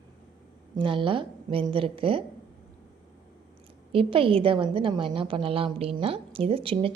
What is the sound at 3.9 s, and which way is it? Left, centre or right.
A woman's voice, right.